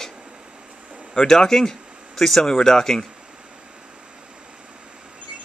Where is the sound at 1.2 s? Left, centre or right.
Centre.